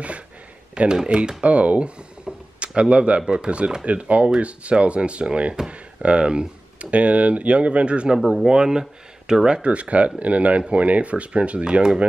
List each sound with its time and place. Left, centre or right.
1.0 s speech: right
2.2 s a sound: right
3.2 s speech: right
8.2 s speech: centre
8.5 s speech: centre
9.6 s speech: right